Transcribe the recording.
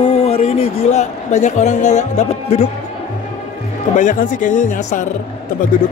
Hari ini gila, banyak orang nggak dapat duduk. Kebanyakan sih kayaknya nyasar tempat duduk.